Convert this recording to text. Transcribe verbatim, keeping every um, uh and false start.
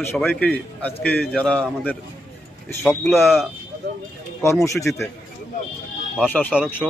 সবাইকেই আজকে যারা আমাদের সবগুলা কর্মসূচিতে ভাষা স্মারক সহ।